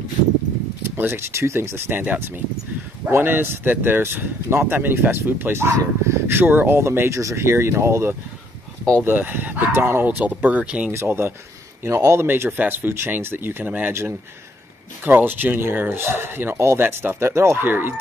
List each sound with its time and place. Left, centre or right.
0.8 s speech: right
7.1 s speech: right; by 10.9 s centre
10.9 s speech: right
11.8 s speech: right
12.3 s speech: right
15.0 s speech: right